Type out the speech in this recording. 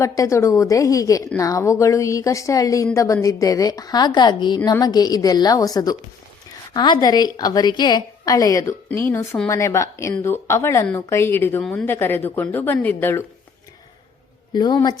ಬಟ್ಟೆ ತೊಡುವುದೇ ಹೀಗೆ. ನಾವುಗಳು ಈಗಷ್ಟೇ ಹಳ್ಳಿಯಿಂದ ಬಂದಿದ್ದೇವೆ. ಹಾಗಾಗಿ ನಮಗೆ ಇದೆಲ್ಲ ಹೊಸದು. ಆದರೆ ಅವರಿಗೆ ಹಳೆಯದು. ನೀನು ಸುಮ್ಮನೆ ಬಾ ಎಂದು ಅವಳನ್ನು ಕೈ ಹಿಡಿದು ಮುಂದೆ ಕರೆದುಕೊಂಡು ಬಂದಿದ್ದಳು. ಲೋ ಮಚ್ಚ.